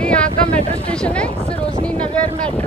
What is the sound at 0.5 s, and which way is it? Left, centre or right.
Speech, centre.